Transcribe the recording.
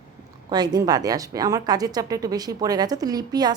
কয়েকদিন বাদে আসবে। আমার কাজের চাপটা একটু বেশি পড়ে গেছে, তো লিপি।